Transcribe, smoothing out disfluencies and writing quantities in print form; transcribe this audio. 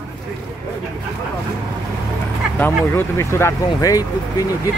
Tamo junto, misturado com o rei do Benedito.